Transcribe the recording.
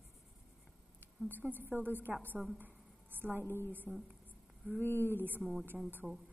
I'm just going to fill those gaps on slightly using really small, gentle